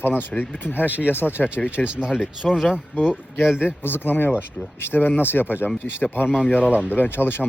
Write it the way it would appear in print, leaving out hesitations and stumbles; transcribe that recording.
Falan söyledik. Bütün her şeyi yasal çerçeve içerisinde hallettik. Sonra bu geldi, vızıklamaya başlıyor. İşte ben nasıl yapacağım? İşte parmağım yaralandı. Ben çalışamam.